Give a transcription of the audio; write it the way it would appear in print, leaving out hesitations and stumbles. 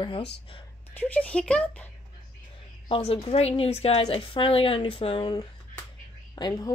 House. Did you just hiccup? Also, great news, guys. I finally got a new phone. I'm